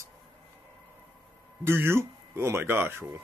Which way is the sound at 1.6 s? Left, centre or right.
Right.